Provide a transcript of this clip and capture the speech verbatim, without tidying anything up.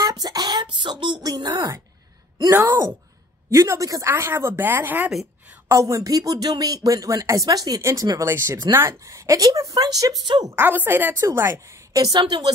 Absolutely not. No. You know, because I have a bad habit of when people do me, when, when especially in intimate relationships, not, and even friendships too. I would say that too. Like, if something was